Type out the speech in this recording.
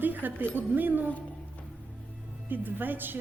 Дихати у днину під вечір.